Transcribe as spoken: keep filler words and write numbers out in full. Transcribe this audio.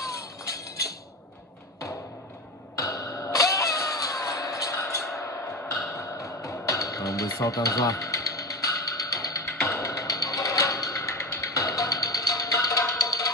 Và mười sáu tăng ra.